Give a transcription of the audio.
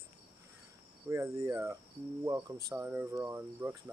We have the welcome sign over on Brooks.